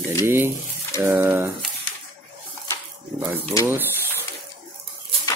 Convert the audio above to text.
Jadi bagus.